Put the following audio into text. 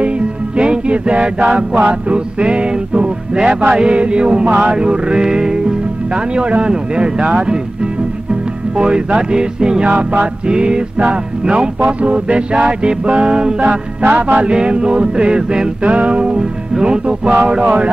Quem quiser dar 400, leva ele o Mário Reis. Tá me orando. Verdade. Pois a Dircinha Batista, não posso deixar de banda, tá valendo trezentão, junto com a Aurora.